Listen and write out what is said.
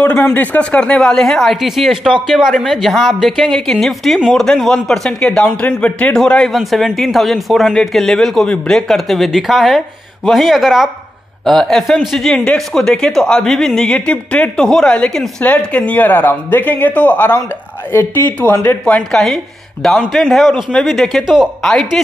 में हम डिस्कस करने वाले हैं आईटीसी स्टॉक के बारे में, जहां आप देखेंगे कि Nifty more than 1% के डाउन ट्रेंड पर ट्रेड हो रहा है। इवन 17,400 के लेवल को भी ब्रेक करते हुए दिखा है। वहीं अगर आप एफएमसीजी इंडेक्स को देखें तो अभी भी निगेटिव ट्रेड तो हो रहा है, लेकिन फ्लैट के नियर अराउंड देखेंगे तो around 80 to 100 point का ही डाउन ट्रेंड है। और उसमें भी देखें तो IT